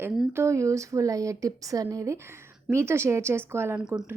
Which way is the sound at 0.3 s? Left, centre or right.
Right.